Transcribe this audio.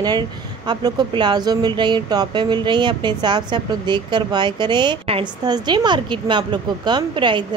आप लोग को प्लाजो मिल रही है, टॉपें मिल रही हैं, अपने हिसाब से आप लोग देख कर बाय करें। Friends, Thursday market में आप लोग को कम प्राइस।